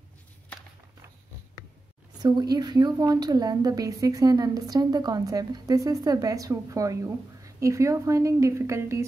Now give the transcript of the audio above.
So if you want to learn the basics and understand the concept, this is the best book for you. If you are finding difficulties